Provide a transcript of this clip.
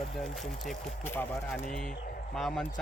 बद्दल तुमचे खूप खूप आभार आणि मामांचा.